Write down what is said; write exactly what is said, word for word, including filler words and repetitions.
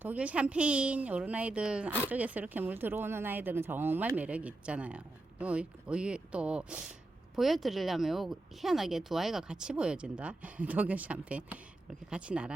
독일 샴페인 요런 아이들 안쪽에서 이렇게 물 들어오는 아이들은 정말 매력이 있잖아요. 또, 또 보여드리려면 희한하게 두 아이가 같이 보여진다. 독일 샴페인 이렇게 같이 날아.